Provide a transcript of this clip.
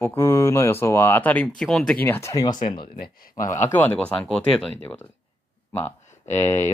僕の予想は基本的に当たりませんのでね。まあ、あくまでご参考程度にということで。まあ、